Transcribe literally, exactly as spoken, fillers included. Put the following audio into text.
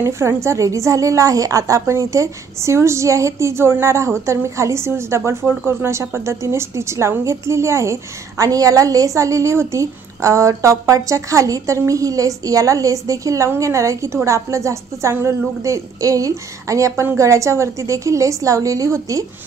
आणि फ्रंटचा रेडी झालेला आहे. आता आपण इथे स्लीव्ज जी आहे ती जोडणार आहोत. तर मी खाली sleeves double fold करून अशा पद्धतीने स्टिच लावून घेतलेली आहे आणि याला लेस आलेली होती टॉप पार्टच्या खाली, तर मी ही लेस याला लेस देखील लावून घेणार आहे की थोडं आपलं जास्त चांगलं लुक दे येईल. आणि आपण गळ्याच्या वरती देखील लेस लावलेली होती.